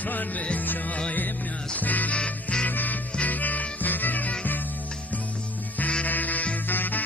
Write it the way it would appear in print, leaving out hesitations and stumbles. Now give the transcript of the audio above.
ብቻ የሚያሰኝ።